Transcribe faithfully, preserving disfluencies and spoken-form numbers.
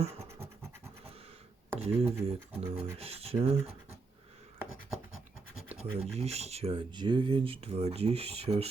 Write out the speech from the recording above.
dziewiętnaście, dwadzieścia dziewięć, dwadzieścia.